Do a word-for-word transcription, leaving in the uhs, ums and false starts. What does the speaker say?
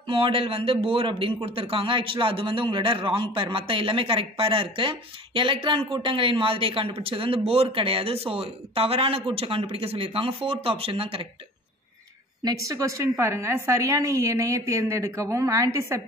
Model வந்து போர் அப்படின்னு கொடுத்துருக்காங்க. ஆக்சுவலாக அது வந்து உங்களோட ராங் பேர், மற்ற எல்லாமே கரெக்ட் பேராக இருக்குது. எலக்ட்ரான் கூட்டங்களின் மாதிரியை கண்டுபிடிச்சது வந்து போர் கிடையாது. ஸோ தவறான கூற்றை கண்டுபிடிக்க சொல்லியிருக்காங்க. ஃபோர்த் ஆப்ஷன் தான் correct. Next question பாருங்கள். சரியான இணையை தேர்ந்தெடுக்கவும். ஆன்டிசெப்டிக்.